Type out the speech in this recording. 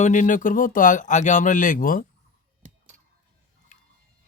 নির্ণয় করব? তো আগে আমরা লিখব।